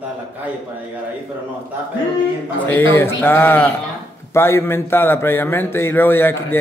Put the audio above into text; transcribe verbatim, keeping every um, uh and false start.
La calle para llegar ahí, pero no, está pero bien. Sí, está pavimentada previamente y luego de aquí, de